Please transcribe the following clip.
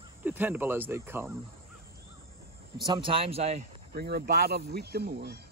Dependable as they come. And sometimes I bring her a bottle of Wheat d'Amour.